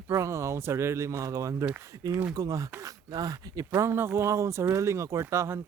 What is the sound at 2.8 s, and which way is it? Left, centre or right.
Speech, right.